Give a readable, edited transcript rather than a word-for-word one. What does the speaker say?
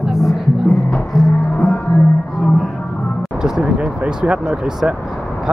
Just leaving Gameface, we had an okay set.